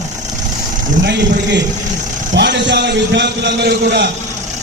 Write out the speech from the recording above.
ఉన్నాయి. ఇప్పటికే పాఠశాల విద్యార్థులందరూ కూడా.